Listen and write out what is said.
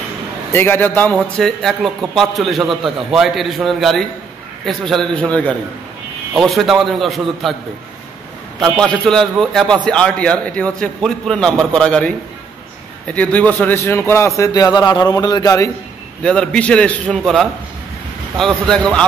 এই গাড়িটার দাম হচ্ছে 1,45,000 টাকা। হোয়াইট এডিশনের গাড়ি, স্পেশাল এডিশনের গাড়ি, অবশ্যই দামাদামি করার সুযোগ থাকবে। তার পাশে চলে আসবো অ্যাপাচি RTR। এটি হচ্ছে ফরিদপুরের নাম্বার করা গাড়ি। এটি 2 বছর রেজিস্ট্রেশন করা আছে, 2018 মডেলের গাড়ি, 2020-এ রেজিস্ট্রেশন করা, কাগজপত্র একদম।